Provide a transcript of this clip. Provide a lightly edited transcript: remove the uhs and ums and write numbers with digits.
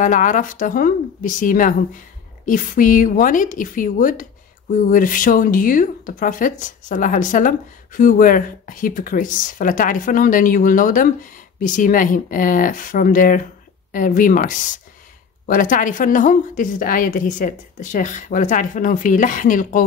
لَعَرَفْتَهُمْ بِسِيمَاهُمْ. If we wanted, if we would, we would have shown you, the Prophet sallallahu alaihi wasallam, who were hypocrites. فَلَتَعْرِفَنَّهُمْ, then you will know them, بِسِيمَاهِمْ, from their remarks. وَلَتَعْرِفَنَّهُمْ, this is the ayah that he said, the Shaykh, وَلَتَعْرِفَنَّهُمْ فِي لَحْنِ الْقَوْلِ.